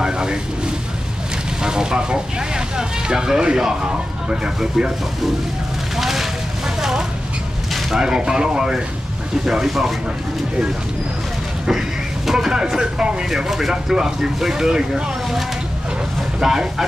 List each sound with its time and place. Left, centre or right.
0.0 s a sound: centre
1.6 s vehicle: centre
4.6 s speech: centre
5.9 s vehicle: centre
6.8 s a sound: centre
7.9 s speech: centre
9.7 s speech: centre
12.3 s speech: centre
13.9 s speech: centre
16.3 s speech: centre